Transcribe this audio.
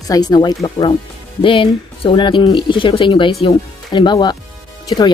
size na white background. Then, so una natin i-share ko sa inyo guys yung halimbawa tutorial.